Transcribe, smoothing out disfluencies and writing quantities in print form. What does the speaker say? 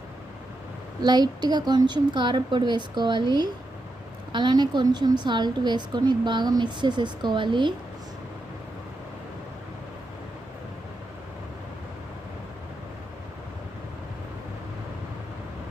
లైట్గా కొంచెం కారపొడి వేసుకోవాలి. అలానే కొంచెం సాల్ట్ వేసుకొని ఇది బాగా మిక్స్ చేసేసుకోవాలి.